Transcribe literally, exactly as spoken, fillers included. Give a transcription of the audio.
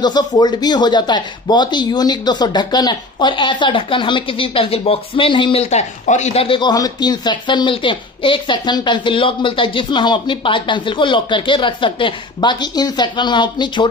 दोस्तों फोल्ड भी हो जाता है। बहुत ही यूनिक दोस्तों ढक्कन है और ऐसा ढक्कन हमें किसी भी पेंसिल बॉक्स में नहीं मिलता है। और इधर देखो हमें तीन सेक्शन मिलते हैं। एक section pencil lock मिलता है जिसमें हम अपनी पांच पेंसिल को लॉक करके रख सकते हैं। बाकी इन सेक्शन में हम अपनी छोटी।